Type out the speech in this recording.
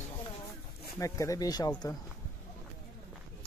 Makkada 5-6.